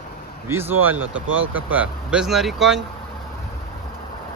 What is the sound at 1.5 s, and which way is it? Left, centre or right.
Speech, centre.